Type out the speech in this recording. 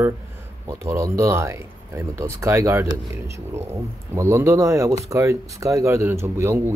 뭐 The London Eye 아니면 The Sky Garden 이런 식으로. 뭐 London Eye하고 Sky Garden은 전부 영국.